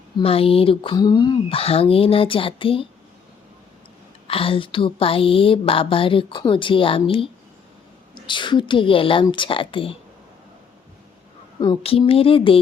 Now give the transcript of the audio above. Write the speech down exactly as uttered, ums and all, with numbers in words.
মায়ের ঘুম ভাঙে না যাতে, আলতো পায়ে বাবার খোঁজে আমি ছুটে গেলাম ছাতে। উঁকি মেরে।